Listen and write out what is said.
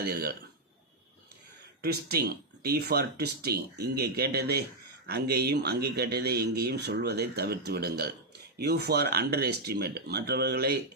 Twisting, T for twisting. இங்கே கேட்டதை அங்கேயும், அங்கே கேட்டதை இங்கேயும் சொல்வதை தவிர்த்து விடுங்கள். You for under estimate. மற்றவர்களை.